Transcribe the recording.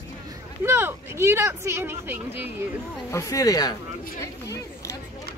No, you don't see anything, do you? Ophelia.